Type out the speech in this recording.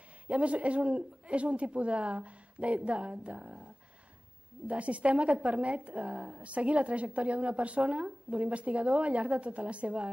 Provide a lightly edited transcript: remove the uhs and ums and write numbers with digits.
I a més és un tipus de sistema que et permet seguir la trajectòria d'una persona, d'un investigador, al llarg de tota la seva